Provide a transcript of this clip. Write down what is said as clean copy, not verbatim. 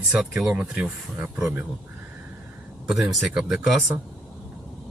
50 кілометрів пробігу. Подивимося, яка буде каса.